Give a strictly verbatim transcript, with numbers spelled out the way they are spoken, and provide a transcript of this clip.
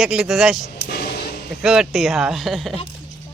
એકલી તો જાશ ખોટી. હા.